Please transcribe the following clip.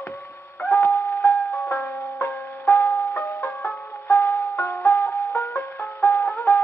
(no speech)